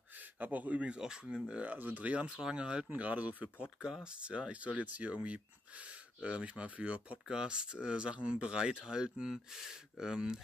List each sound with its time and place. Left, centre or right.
0.4 s speech: right
1.0 s speech: right
1.6 s speech: right
2.1 s speech: right
2.9 s speech: right
3.8 s speech: centre